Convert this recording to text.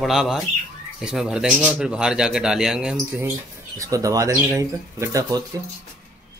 पड़ा बाहर, इसमें भर देंगे और फिर बाहर जाके डाल आएंगे हम कहीं, इसको दबा देंगे कहीं पे गड्ढा खोद के।